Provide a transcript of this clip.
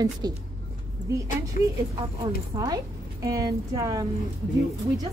Fee? The entry is up on the side, and we just.